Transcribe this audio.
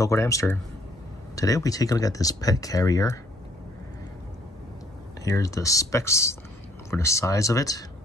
Hamster. Today we'll be taking a look at this pet carrier. Here's the specs for the size of it.